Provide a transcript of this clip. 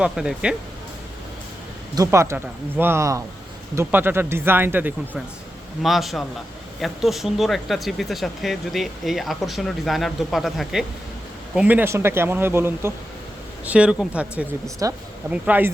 আপনাদেরকে দোপাট্টাটা, ওয়াও, দোপাট্টাটার ডিজাইনটা দেখুন ফ্রেন্ডস, মাশাআল্লাহ। এত সুন্দর একটা থ্রি পিসের সাথে যদি এই আকর্ষণীয় ডিজাইনার দোপাট্টা থাকে, কম্বিনেশনটা কেমন হয় বলুন তো? সেরকম থাকছে থ্রি পিসটা। এবং প্রাইস।